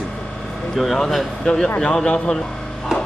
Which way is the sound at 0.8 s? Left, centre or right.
Centre.